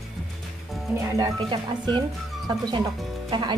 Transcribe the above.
Ini ada kecap asin 1 sendok teh.